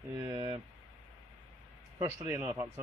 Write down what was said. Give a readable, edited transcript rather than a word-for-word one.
Första delen i alla fall. Sen